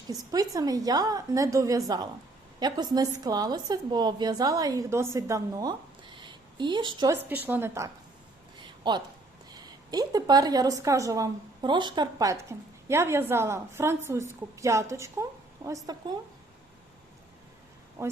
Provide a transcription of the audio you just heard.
Спицями я не дов'язала. Якось не склалося, бо в'язала їх досить давно і щось пішло не так. От. І тепер я розкажу вам про шкарпетки. Я в'язала французьку п'яточку, ось таку.